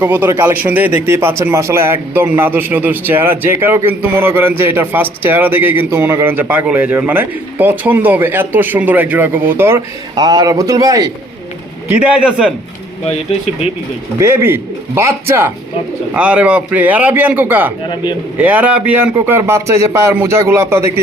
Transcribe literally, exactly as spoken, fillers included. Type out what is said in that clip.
কবুতরের কালেকশন দিয়ে দেখতেই পাচ্ছেন মাশাআল্লাহ, একদম নাদুস নুদুস চেহারা। যে কারো কিন্তু মনে করেন যে এটা ফার্স্ট চেহারা দেখেই কিন্তু মনে করেন যে পাগল হয়ে যাবেন, মানে পছন্দ হবে, এত সুন্দর এক জোড়া কবুতর। আর বতুল ভাই, কি দেখাইতেছেন? ভাই, এটা হচ্ছে বেবি ভাই। বেবি, বাচ্চা। বাচ্চা। আরে বাপরে, অ্যারাবিয়ান কোকা। অ্যারাবিয়ান। অ্যারাবিয়ান কোকার বাচ্চা, এই যে পায়ের মোজাগুলো আপনারা দেখতে।